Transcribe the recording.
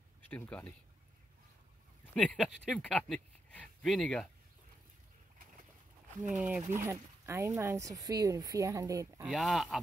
Stimmt gar nicht. Nee, das stimmt gar nicht. Weniger. Nee, wir hat einmal so viel, 400. Ja, aber.